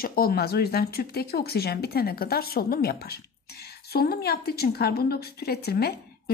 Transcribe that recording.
Olmaz. O yüzden tüpteki oksijen bitene kadar solunum yapar. Solunum yaptığı için karbondioksit üretir mi?